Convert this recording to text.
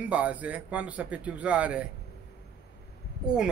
In base, quando sapete usare uno.